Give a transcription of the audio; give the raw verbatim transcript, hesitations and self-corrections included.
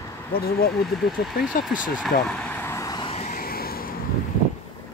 What, does, what would they do to a police officer's gone?